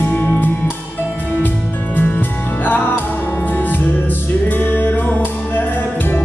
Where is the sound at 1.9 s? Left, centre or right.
Left.